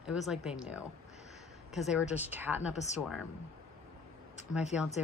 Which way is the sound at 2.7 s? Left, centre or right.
Centre.